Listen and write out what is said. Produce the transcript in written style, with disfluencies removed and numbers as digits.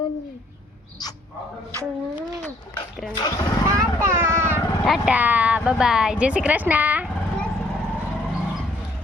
Tata, bye, Jay Shri Krishna.